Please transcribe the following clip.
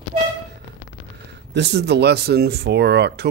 This is the lesson for October.